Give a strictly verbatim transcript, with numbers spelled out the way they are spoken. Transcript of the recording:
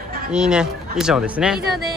いいね。以上ですね。以上です。